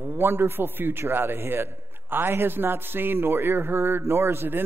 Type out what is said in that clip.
Wonderful future out ahead. Eye has not seen, nor ear heard, nor is it